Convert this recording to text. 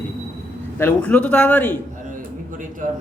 তাহলে উঠলো তো তাড়াতাড়ি। আর বিপরীত।